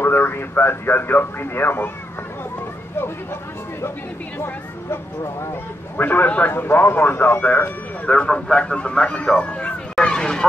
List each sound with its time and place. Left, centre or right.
0.0 s speech: left
5.2 s speech: left
5.9 s speech: left
8.1 s a man's voice: centre
9.9 s a sound: centre